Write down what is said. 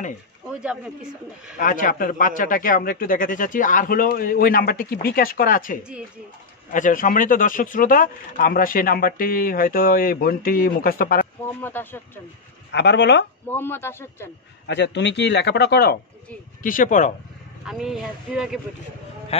ওই যে আপনার পিছনে। আচ্ছা, আপনার বাচ্চাটাকে আমরা একটু দেখাতে চাচ্ছি। আর হলো ওই নাম্বারটি কি বিকাশ করা আছে? জি জি। আচ্ছা, সম্মানিত দর্শক শ্রোতা, আমরা সেই নাম্বারটি হয়তো এই বোনটি মুখস্থ পারা। মোহাম্মদ আসাদ চান। আবার বলো। মোহাম্মদ আসাদ চান। আচ্ছা, তুমি কি লেখাপড়া করো? জি। কিসে পড়ো? আমি বিভাগে পড়ি। হ্যাঁ।